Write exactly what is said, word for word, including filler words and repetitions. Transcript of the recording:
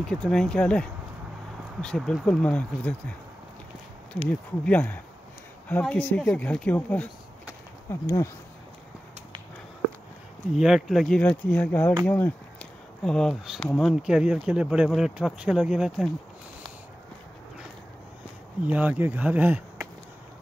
कितना ही कह ले, उसे बिल्कुल मना कर देते हैं। तो ये खूबियाँ हैं हर किसी के घर के ऊपर अपना येट लगी रहती है गाड़ियों में, और सामान कैरियर के लिए बड़े बड़े ट्रक से लगे रहते हैं। ये आगे घर है।